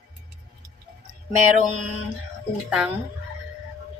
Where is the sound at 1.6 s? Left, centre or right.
Right.